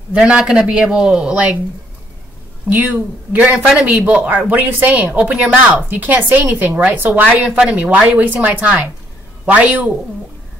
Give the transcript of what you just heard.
They're not going to be able, like, you're in front of me, but what are you saying? Open your mouth. You can't say anything, right? So why are you in front of me? Why are you wasting my time? Why are you...